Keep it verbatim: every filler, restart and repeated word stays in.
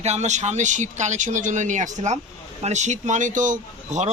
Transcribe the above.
এটা আমরা সামনে শীত কালেকশনের জন্য নিয়ে আসছিলাম, মানে শীত মানে তো ঘর।